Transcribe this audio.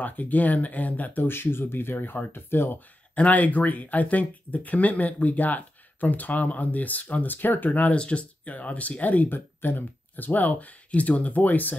Again, and that those shoes would be very hard to fill. And I agree. I think the commitment we got from Tom on this character, not as just obviously Eddie, but Venom as well. He's doing the voice.